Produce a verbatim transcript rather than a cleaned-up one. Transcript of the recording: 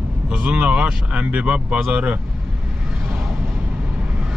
Ұзынағаш әмбебап базары.